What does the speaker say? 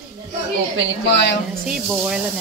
Open it. Boil. See, boil.